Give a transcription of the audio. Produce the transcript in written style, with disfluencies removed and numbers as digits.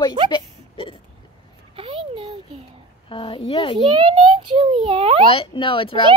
Wait, I know you. Yeah. Is your name Juliet? What? No, it's Ralph.